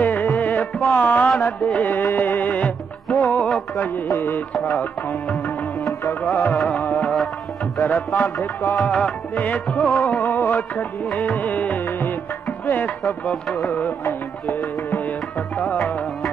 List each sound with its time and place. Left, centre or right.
0.0 s music: left
5.3 s music: centre
6.3 s music: left
7.8 s music: left
13.2 s music: centre
13.7 s music: left
14.9 s tabla: left
15.8 s music: centre